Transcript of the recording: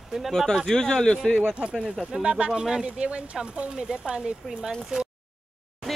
But as usual, you see what happened is that we Remember back in government. the day when Champong made up on the Freeman.